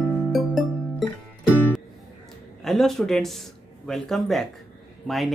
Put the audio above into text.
Hello students, welcome back. My